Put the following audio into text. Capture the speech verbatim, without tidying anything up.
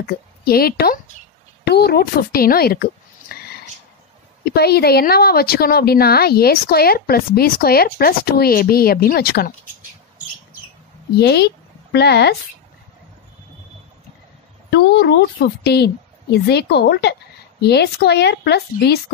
எயிட்டும் two root ஃபிஃப்டீனும் இருக்குது. இப்போ இதை என்னவா வச்சுக்கணும் அப்படின்னா, a square plus b square plus two ab அப்படின்னு வச்சுக்கணும். Eight plus two root fifteen is equal a square plus b.